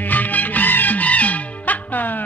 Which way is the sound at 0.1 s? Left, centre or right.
Left.